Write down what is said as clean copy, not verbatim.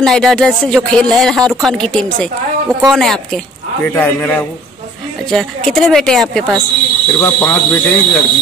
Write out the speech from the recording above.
Night Riders से जो खेल रहे हैं शाहरुख खान की टीम से, वो कौन है आपके? बेटा है मेरा वो। अच्छा, कितने बेटे हैं आपके पास? मेरे पास 5 बेटे हैं, एक लड़की।